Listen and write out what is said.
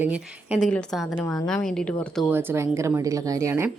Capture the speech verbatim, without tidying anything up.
അല്ലെങ്കിൽ എന്തെങ്കിലും ഒരു സാധനം വാങ്ങാൻ വേണ്ടിയിട്ട് പുറത്ത് പോകുക വെച്ചാൽ ഭയങ്കര മടിയുള്ള കാര്യമാണ്.